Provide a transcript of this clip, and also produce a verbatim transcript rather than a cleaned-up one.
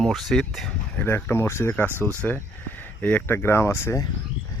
মসজিদ, এটা একটা মসজিদের কাজ চলছে। এই একটা গ্রাম আছে।